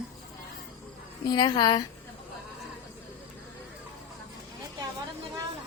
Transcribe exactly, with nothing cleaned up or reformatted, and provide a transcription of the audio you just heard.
นี่นะคะ